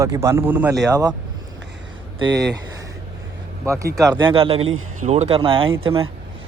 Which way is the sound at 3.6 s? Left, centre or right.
Centre.